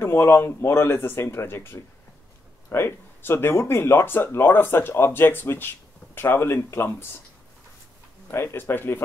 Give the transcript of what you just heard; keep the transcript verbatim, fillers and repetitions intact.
To move along more or less the same trajectory, right? So there would be lots of lot of such objects which travel in clumps, right? Especially from